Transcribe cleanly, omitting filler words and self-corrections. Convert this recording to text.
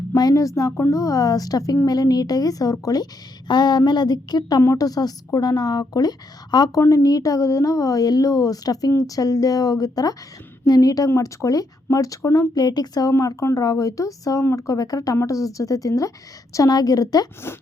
ಮಯೋನೀಸ್ನ ಹಾಕ್ಕೊಂಡು ಸ್ಟಫಿಂಗ್ ಮೇಲೆ ನೀಟಾಗಿ ಸವರ್ಕೊಳ್ಳಿ. ಆಮೇಲೆ ಅದಕ್ಕೆ ಟೊಮೊಟೊ ಸಾಸ್ ಕೂಡ ಹಾಕ್ಕೊಳ್ಳಿ. ಹಾಕ್ಕೊಂಡು ನೀಟಾಗಿ ಅದನ್ನು ಎಲ್ಲೂ ಸ್ಟಫಿಂಗ್ ಚೆಲ್ಲದೆ ಹೋಗೋ ಥರ ನೀಟಾಗಿ ಮಡ್ಚ್ಕೊಳ್ಳಿ. ಮಡ್ಚ್ಕೊಂಡು ಒಂದು ಪ್ಲೇಟಿಗೆ ಸರ್ವ್ ಮಾಡ್ಕೊಂಡ್ರೆ ಆಗೋಯಿತು. ಸರ್ವ್ ಮಾಡ್ಕೋಬೇಕಾದ್ರೆ ಟೊಮೊಟೊ ಸಾಸ್ ಜೊತೆ ತಿಂದರೆ ಚೆನ್ನಾಗಿರುತ್ತೆ.